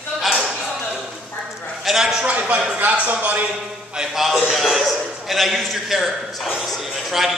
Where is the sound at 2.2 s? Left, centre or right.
Right.